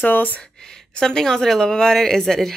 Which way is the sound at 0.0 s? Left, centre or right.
Left.